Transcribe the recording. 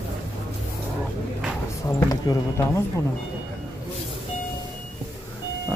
Salonni ko'rib o'tamiz buni.